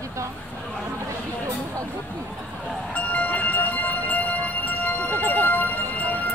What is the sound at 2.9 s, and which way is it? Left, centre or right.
Music, left.